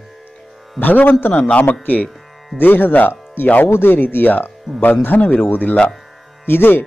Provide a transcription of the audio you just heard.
ಭಗವಂತನ ನಾಮಕ್ಕೆ ದೇಹದ ಯಾವುದೇ ರೀತಿಯ ಬಂಧನವಿರುವುದಿಲ್ಲ. ಇದೇ.